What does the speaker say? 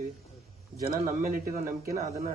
ಜನ ನಮ್ಮ ಮೇಲೆ ಇಟ್ಟಿರೋ ನಂಬಿಕೆನ ಅದನ್ನ.